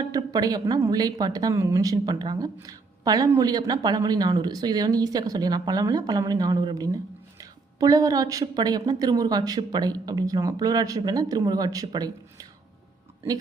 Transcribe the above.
ஆற்றுப்படை அப்படின்னா முல்லைப்பாட்டு தான் மென்ஷன் பண்ணுறாங்க. பழமொழி அப்படின்னா பழமொழி 400. ஸோ இதை வந்து ஈஸியாக சொல்லிடலாம். பழமொழி பழமொழி 400 அப்படின்னு. புலவராற்றுப்படை அப்படின்னா திருமுருகாற்றுப்படை அப்படின்னு சொல்லுவாங்க. புலவராற்றுப்படைனா திருமுருகாற்றுப்படை.